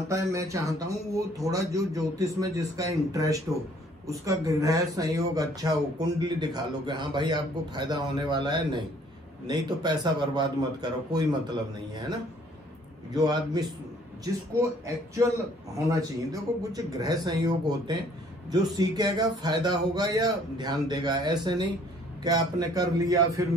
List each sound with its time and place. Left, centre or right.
0.1 s speech: centre
15.9 s speech: centre